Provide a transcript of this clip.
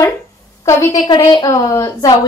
कवितेकडे जाऊया.